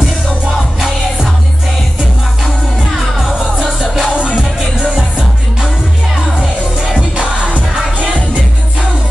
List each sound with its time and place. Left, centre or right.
3.0 s music: centre
6.3 s music: centre
7.5 s music: right